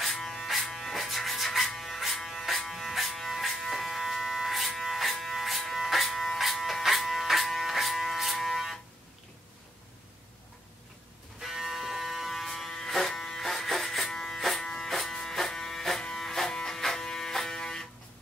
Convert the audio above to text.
(no speech)